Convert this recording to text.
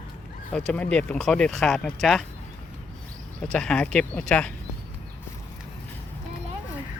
เราจะไม่เด็ดของเขาเด็ดขาดนะจ๊ะ เราจะหาเก็บเอาจ้ะ เจอแล้ว